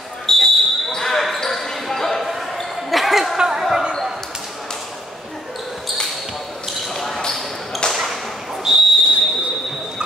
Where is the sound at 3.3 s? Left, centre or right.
Centre.